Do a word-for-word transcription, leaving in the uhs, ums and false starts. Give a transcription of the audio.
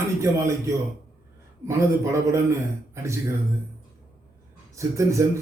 மாணிக்க மாலைக்கோ மனது படபடன்னு அடிச்சுக்கிறது. சித்தன் சென்.